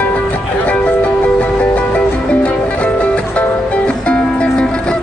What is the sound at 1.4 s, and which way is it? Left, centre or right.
Music, centre.